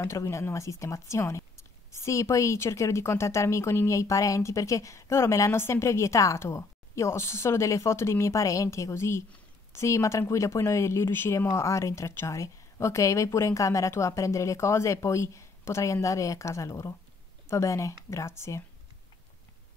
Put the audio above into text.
Trovi una nuova sistemazione. Sì, poi cercherò di contattarmi con i miei parenti perché loro me l'hanno sempre vietato. Io ho solo delle foto dei miei parenti e così. Sì, ma tranquillo, poi noi li riusciremo a rintracciare. Ok, vai pure in camera tu a prendere le cose e poi potrai andare a casa loro. Va bene, grazie.